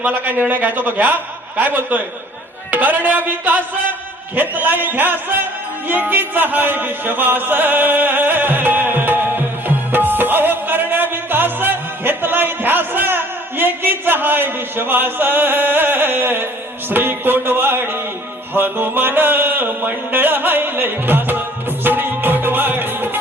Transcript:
तुम्हाला काय निर्णय घ्यायचा तो घ्या. काय बोलतोय? करण्या विकास घेतलाय ध्यास, एकीच हाय विश्वास. अहो करण्या विकास घेतलाय ध्यास, एकीच हाय विश्वास. श्री कोंडवाडी हनुमान मंडळ हाय लय खास. श्री कोंडवाडी.